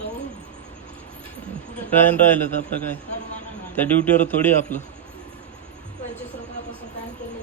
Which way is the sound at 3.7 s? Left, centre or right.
Centre.